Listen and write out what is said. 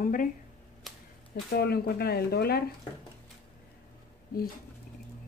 Nombre. Esto lo encuentran en el dólar. Y